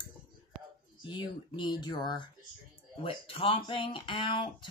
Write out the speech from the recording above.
You need your whipped topping out.